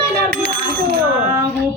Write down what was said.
Na वो।